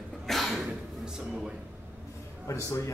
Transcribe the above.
In a similar way. I just saw you.